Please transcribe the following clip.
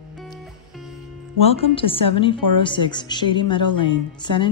Welcome to 7406 Shady Meadow Lane, San.